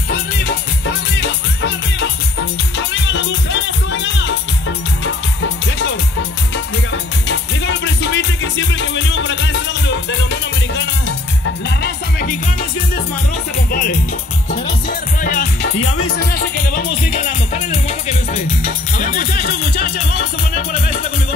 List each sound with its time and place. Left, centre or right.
0.1 s music: left
13.7 s music: left
15.8 s music: left
16.2 s music: left
17.8 s music: left
18.6 s music: left